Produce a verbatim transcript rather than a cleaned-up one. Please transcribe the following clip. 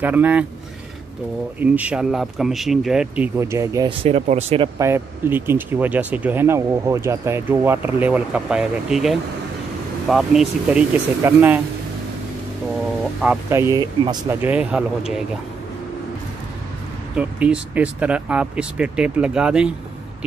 करना है तो इंशाल्लाह आपका मशीन जो है ठीक हो जाएगा। सिर्फ और सिर्फ पाइप लीकेज की वजह से जो है ना वो हो जाता है, जो वाटर लेवल का पाइप है, ठीक है। तो आपने इसी तरीके से करना है तो आपका ये मसला जो है हल हो जाएगा। तो इस इस तरह आप इस पे टेप लगा दें।